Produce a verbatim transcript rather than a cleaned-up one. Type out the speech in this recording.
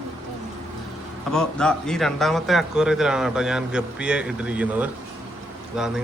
അപ്പോൾ ദാ ഈ രണ്ടാമത്തെ അക്വേറിയത്തിലാണ് കേട്ടോ ഞാൻ ഗപ്പിയെ ഇട്ടിരിക്കുന്നത്. ദാ.